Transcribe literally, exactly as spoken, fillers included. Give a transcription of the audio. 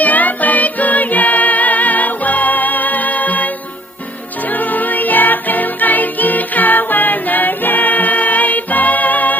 Yanapaykullaway, chuya qillqayki qhawanallaypaq.